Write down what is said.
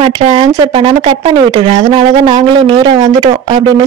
மாட்டேன், ஆன்சர் பண்ணாம கட் பண்ணி விட்டுறேன், அதனாலதான் நாங்களே நேரா வந்துட்டோம் அப்படின்னு.